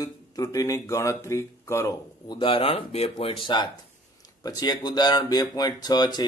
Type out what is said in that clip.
ત્રુટિની ગણતરી કરો, ઉદાહરણ 2.7. પછી એક ઉદાહરણ 2.6 છે.